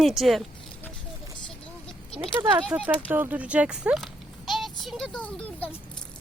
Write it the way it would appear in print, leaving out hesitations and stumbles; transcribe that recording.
Anneciğim. Şöyle işim bitti. Ne kadar toprak dolduracaksın? Evet, şimdi doldurdum.